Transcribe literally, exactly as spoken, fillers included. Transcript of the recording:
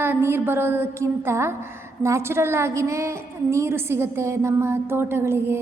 ನೀರು ಬರೋದಕ್ಕಿಂತ ನ್ಯಾಚುರಲ್ ಆಗಿಯೇ ನೀರು ಸಿಗುತ್ತೆ ನಮ್ಮ ತೋಟಗಳಿಗೆ.